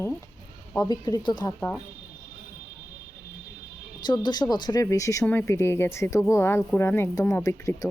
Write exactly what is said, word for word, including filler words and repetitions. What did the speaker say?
অবিকৃত থাকা। চোদ্দশো বছরের বেশি সময় পেরিয়ে গেছে, তবুও আল কুরআন একদম অবিকৃত।